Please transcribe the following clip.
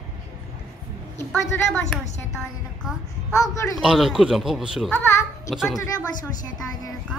いっぱい取れる場所教えてあげるか。あ、来るじゃん。あ、じゃあ来るじゃん。パパ白だ。パパ、いっぱい取れる場所教えてあげるか。